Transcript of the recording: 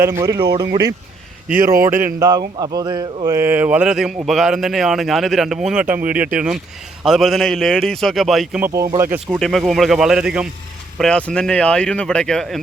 എന്തായാലും ഒരു ലോഡും കൂടി ഈ റോഡിൽ ഉണ്ടാകും. അപ്പോൾ അത് വളരെയധികം ഉപകാരം തന്നെയാണ്. ഞാനിത് 2-3 വട്ടം വീഡിയോ ഇട്ടിരുന്നു. അതുപോലെ തന്നെ ഈ ലേഡീസൊക്കെ ബൈക്കുമ്പോൾ പോകുമ്പോഴൊക്കെ സ്കൂട്ടിയുമ്പോൾ പോകുമ്പോഴൊക്കെ വളരെയധികം പ്രയാസം തന്നെയായിരുന്നു ഇവിടെയൊക്കെ.